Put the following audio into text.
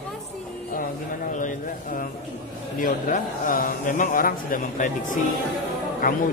Gimana Lyodra? Memang orang sudah memprediksi kamu.